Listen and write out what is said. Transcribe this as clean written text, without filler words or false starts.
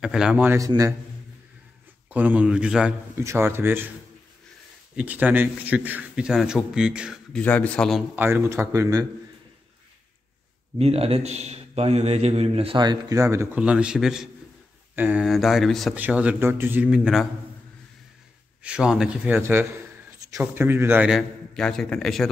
Efeler Mahallesi'nde. Konumumuz güzel. 3+1. İki tane küçük, bir tane çok büyük, güzel bir salon, ayrı mutfak bölümü. Bir adet banyo WC bölümüne sahip güzel ve de kullanışlı bir dairemiz satışa hazır. 420 bin lira. Şu andaki fiyatı. Çok temiz bir daire. Gerçekten eşe